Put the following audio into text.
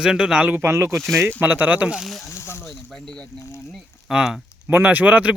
Present 4 పనులకు వచ్చినాయి. మళ్ళీ తర్వాత అన్ని పనులు అయినాయి, బండి కట్టినాము అన్ని. మొన్న శివరాత్రి.